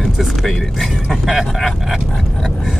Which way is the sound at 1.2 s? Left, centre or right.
Centre.